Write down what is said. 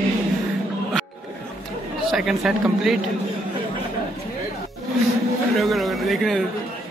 Second set complete. देखने।